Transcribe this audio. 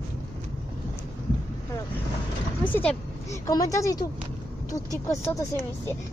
Allora, come siete? Commentate tutti qua sotto se vi siete.